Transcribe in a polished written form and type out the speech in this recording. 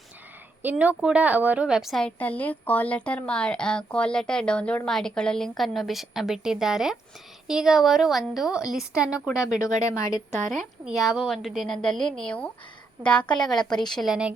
ಇನ್ನೂ ಕೂಡ ಅವರು ವೆಬ್ಸೈಟ್ನಲ್ಲಿ ಕಾಲ್ ಲೆಟರ್ ಡೌನ್ಲೋಡ್ ಮಾಡಿಕೊಳ್ಳೋ ಲಿಂಕನ್ನು ಬಿಟ್ಟಿದ್ದಾರೆ. ಈಗ ಅವರು ಒಂದು ಲಿಸ್ಟನ್ನು ಕೂಡ ಬಿಡುಗಡೆ ಮಾಡುತ್ತಾರೆ, ಯಾವ ಒಂದು ದಿನದಲ್ಲಿ ನೀವು ದಾಖಲೆಗಳ ಪರಿಶೀಲನೆಗೆ.